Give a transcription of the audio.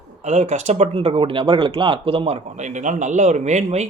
அதாவது கஷ்டப்பட்டு இருக்கக்கூடிய நபர்களுக்கெல்லாம் அற்புதமாக இருக்கும். இன்றைய நாள் நல்ல ஒரு மேன்மை.